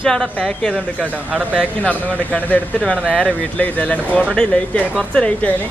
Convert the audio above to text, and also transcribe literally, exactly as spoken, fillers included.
അവിടെ പാക്ക് ചെയ്തുകൊണ്ട് കേട്ടോ, അവിടെ പാക്കിങ് നടന്നുകൊണ്ടിരിക്കുകയാണ്. ഇത് എടുത്തിട്ട് വേണം നേരെ വീട്ടിലേക്ക് ചെല്ലാൻ. ഇപ്പോൾ ഓൾറെഡി ലേറ്റ് ആയി, കുറച്ച് ലേറ്റ് ആയി.